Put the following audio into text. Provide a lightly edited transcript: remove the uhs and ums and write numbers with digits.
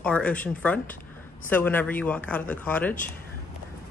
Are ocean front, so whenever you walk out of the cottage,